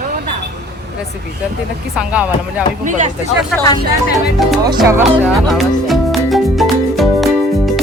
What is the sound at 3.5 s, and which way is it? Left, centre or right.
Speech, centre.